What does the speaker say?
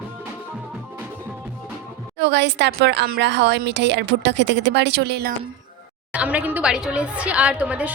তো গাইস, তারপর আমরা হাওয়াই মিঠাই আর ভুট্টা খেতে খেতে বাড়ি চলে এলাম। আমরা কিন্তু বাড়ি চলে এসেছি। আর তোমাদের।